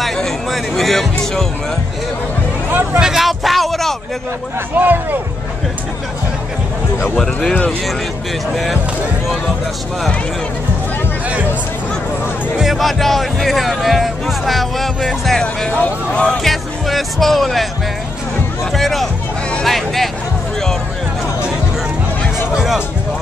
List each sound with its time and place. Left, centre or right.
0.0 s speech: centre
2.7 s speech: right
3.0 s a sound: centre
4.7 s speech: right
12.7 s speech: centre
15.8 s speech: left
16.4 s speech: centre
18.7 s speech: centre